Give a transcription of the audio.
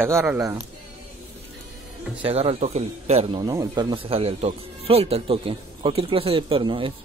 Agarra el toque el perno, ¿no? El perno se sale al toque. Suelta el toque. Cualquier clase de perno es.